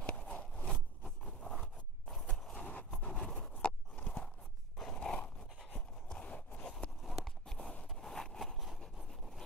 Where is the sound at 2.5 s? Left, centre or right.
Left.